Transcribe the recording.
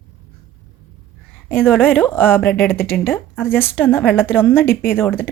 ഇതുപോലെ ഒരു ബ്രെഡ് എടുത്തിട്ടുണ്ട്. അത് ജസ്റ്റ് ഒന്ന് വെള്ളത്തിലൊന്ന് ഡിപ്പ് ചെയ്ത് കൊടുത്തിട്ട്.